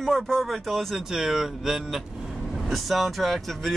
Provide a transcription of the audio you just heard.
More perfect to listen to than the soundtrack to video.